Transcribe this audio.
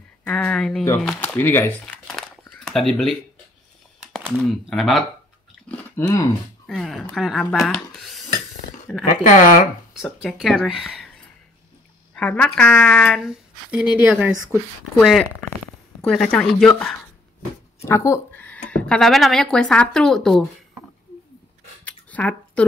Nah, ini. Tuh, ini guys. Tadi beli. Enak banget. Makanan Abah. Dan Ati. Ceker. Sop ceker. Selamat makan. Ini dia guys, kue kacang hijau. Aku kata Abah namanya kue satru tuh. Satru.